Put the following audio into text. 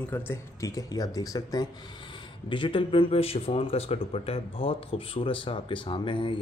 करते, ठीक है। ये आप देख सकते हैं डिजिटल प्रिंट पे शिफॉन का इसका दुपट्टा है, बहुत खूबसूरत सा आपके सामने है।